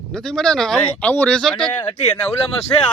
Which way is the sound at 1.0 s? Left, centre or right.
Left.